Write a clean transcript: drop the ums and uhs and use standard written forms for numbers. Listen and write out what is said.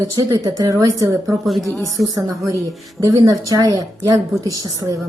Зачитуйте три розділи проповіді Ісуса на горі, де він навчає, як бути щасливим.